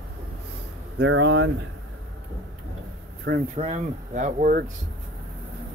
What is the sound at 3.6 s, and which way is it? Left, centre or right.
Speech, right.